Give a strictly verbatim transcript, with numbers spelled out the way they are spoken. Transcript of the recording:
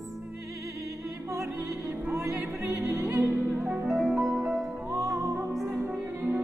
Se, Marie, hva jeg bringer. Blomsten.